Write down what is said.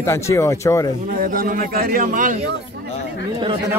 Tan chivos, chores. Una de estas no me caería mal. Pero tenemos.